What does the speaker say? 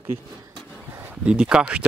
Aqui. De castanha.